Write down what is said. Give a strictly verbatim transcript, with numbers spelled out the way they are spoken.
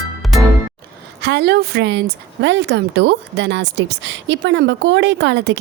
Hello friends, welcome to Dhana's Tips. இப்போ நம்ம கோடை காலத்துக்கு.